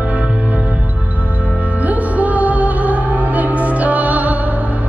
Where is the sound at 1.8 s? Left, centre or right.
Right.